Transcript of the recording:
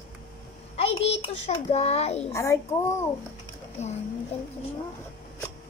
Ay, dito siya, guys. Aray ko! Yan, ganito siya.